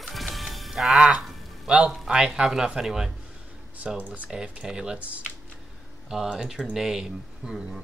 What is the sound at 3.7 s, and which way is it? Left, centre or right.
Speech, right.